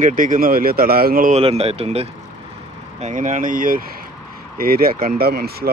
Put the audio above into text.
കെട്ടിക്കുന്ന വലിയ തടാകങ്ങൾ പോലെ ഉണ്ടായിട്ടുണ്ട്. അങ്ങനെയാണ് ഈ ഒരു ഏരിയ കണ്ടാൽ മനസ്സിലാവും.